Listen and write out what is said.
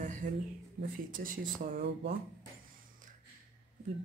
ساهل، ما فيه حتى شي صعوبة.